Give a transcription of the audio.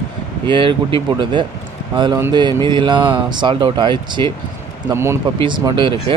7 குட்டி போட்டுது. அதில் வந்து மீதியெல்லாம் சால்ட் அவுட் ஆயிடுச்சு. இந்த 3 பப்பீஸ் மட்டும் இருக்குது.